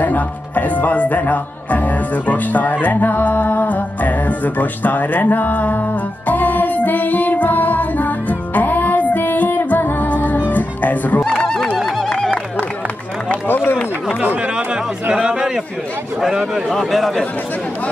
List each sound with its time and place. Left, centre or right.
0.0 s speech: left
11.3 s honk: centre
11.8 s a sound: centre
13.5 s run: left
14.2 s speech: right
15.1 s a man's voice: centre
16.6 s speech: centre